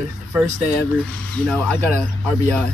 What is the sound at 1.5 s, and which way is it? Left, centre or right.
Speech, centre.